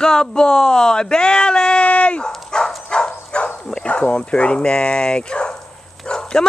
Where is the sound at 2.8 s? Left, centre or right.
Left.